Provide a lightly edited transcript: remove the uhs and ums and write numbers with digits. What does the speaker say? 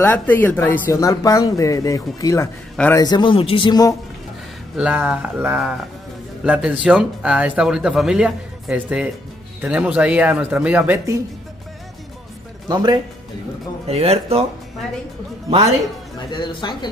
Y el tradicional pan de Juquila. Agradecemos muchísimo la atención a esta bonita familia. Tenemos ahí a nuestra amiga Betty. ¿Nombre? Heriberto. Heriberto. Mari. Mari. María de los Ángeles.